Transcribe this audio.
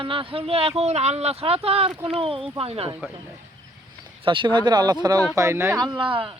না থাকলে এখন আল্লাহ ছাড়া তো আর কোনো উপায় নাই। উপায় নাই। চাষি ভাইদের আল্লাহ ছাড়া উপায় নাই। আল্লাহ।